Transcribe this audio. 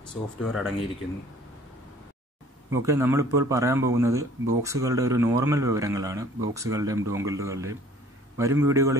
Software അടങ്ങിയിരിക്കുന്നു. Okay, നമ്മളിപ്പോൾ പറയാൻ പോകുന്നത് ബോക്സുകളുടെ ഒരു നോർമൽ വിവരങ്ങളാണ്, ബോക്സുകളുടെയും ഡോങ്കിളുകളുടെയും. വരും വീഡിയോകളിൽ.